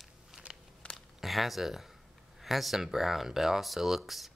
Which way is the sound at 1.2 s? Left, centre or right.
Centre.